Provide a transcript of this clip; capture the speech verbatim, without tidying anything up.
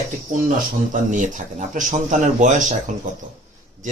একটি কন্যা সন্তান নিয়ে থাকেন। আপনার সন্তানের বয়স এখন কত?